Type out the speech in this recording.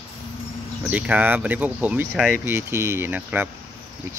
สวัสดีครับวันนี้พบกับผมวิชัยพีทีนะครับ